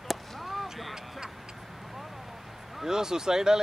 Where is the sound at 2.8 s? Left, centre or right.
Centre.